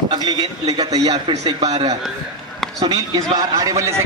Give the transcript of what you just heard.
अगली गेंद लेकर तैयार फिर से एक बार सुनील, इस बार आड़े बल्ले से।